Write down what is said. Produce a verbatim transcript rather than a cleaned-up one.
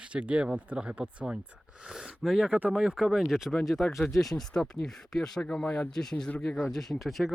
Giewont trochę pod słońce. No i jaka ta majówka będzie? Czy będzie tak, że dziesięć stopni pierwszego maja, dziesięć drugiego, dziesięć trzeciego?